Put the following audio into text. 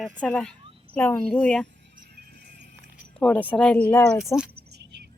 चला लावून घेऊया, थोडंसं राहिलं लावायचं.